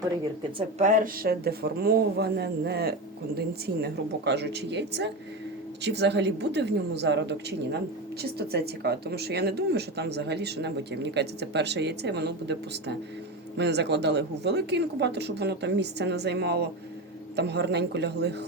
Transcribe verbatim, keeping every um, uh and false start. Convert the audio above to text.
Перевірки. Це перше деформоване, не конденційне, грубо кажучи, яйце. Чи взагалі буде в ньому зародок, чи ні. Нам чисто це цікаво, тому що я не думаю, що там взагалі що-небудь є. Мені кажеться, це перше яйце, і воно буде пусте. Ми не закладали його в великий інкубатор, щоб воно там місце не займало. Там гарненько лягли.